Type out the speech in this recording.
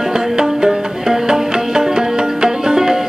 (no speech)